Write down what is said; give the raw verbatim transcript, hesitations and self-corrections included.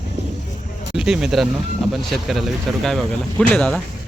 ठीक मित्रांनो, आपण शेतकऱ्याला विचारू काय भाव गेला. कुठले दादा?